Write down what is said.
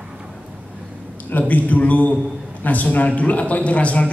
Lebih dulu nasional dulu atau internasional?